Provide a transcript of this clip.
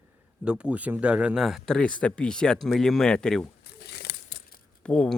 Допустим, даже на 350 мм. Повну.